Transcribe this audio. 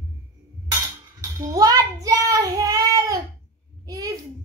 What the hell is